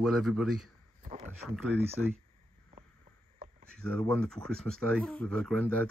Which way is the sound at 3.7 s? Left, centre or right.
Centre.